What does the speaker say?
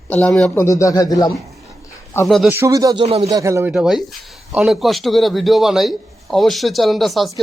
তাহলে আমি আপনাদের দেখাই দিলাম, আপনাদের সুবিধার জন্য আমি দেখালাম এটা ভাই। অনেক কষ্ট করে ভিডিও বানাই, অবশ্যই চ্যানেলটা সাবস্ক্রাইব।